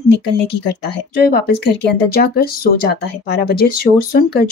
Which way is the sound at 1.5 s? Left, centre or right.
Left.